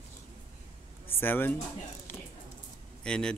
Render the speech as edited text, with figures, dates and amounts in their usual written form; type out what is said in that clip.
7 and